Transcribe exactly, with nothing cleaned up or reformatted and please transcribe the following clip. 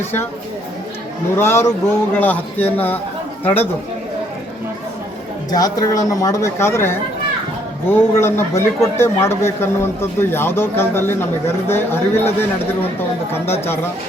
ನೂರಾರು ಗೋವುಗಳ ಹತ್ಯೆಯನ್ನು ತಡೆದು ಜಾತ್ರೆಗಳನ್ನು ಮಾಡಬೇಕಾದ್ರೆ ಗೋವುಗಳನ್ನು ಬಲಿ ಕೊಟ್ಟೇ ಮಾಡಬೇಕನ್ನುವಂಥದ್ದು ಯಾವುದೋ ಕಾಲದಲ್ಲಿ ನಮಗೆ ಅರಿದೇ ಅರಿವಿಲ್ಲದೆ ನಡೆದಿರುವಂಥ ಒಂದು ಕಂದಾಚಾರ.